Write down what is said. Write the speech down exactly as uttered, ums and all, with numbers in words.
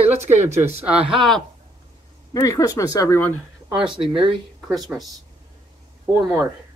Let's get into this. Uh, ha- Merry Christmas, everyone. Honestly, Merry Christmas. Four more.